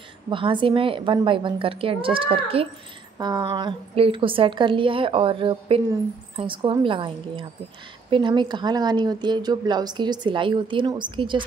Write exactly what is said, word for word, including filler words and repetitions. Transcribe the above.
वहाँ से मैं one by one करके एडजस्ट करके आ, प्लेट को सेट कर लिया है और पिन इसको हम लगाएंगे। यहाँ पे पिन हमें कहाँ लगानी होती है, जो ब्लाउज़ की जो सिलाई होती है ना उसकी जस्ट।